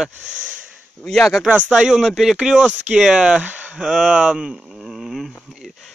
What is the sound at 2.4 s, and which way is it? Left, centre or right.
Speech, right.